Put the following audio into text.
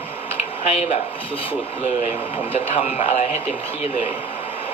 ให้แบบสุดๆเลย ผมจะทำอะไรให้เต็มที่เลย